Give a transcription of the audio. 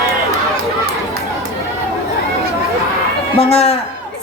Mga